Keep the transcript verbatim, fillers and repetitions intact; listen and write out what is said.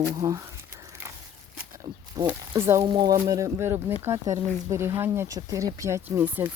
По, за умовами виробника термін зберігання чотири-п'ять місяців.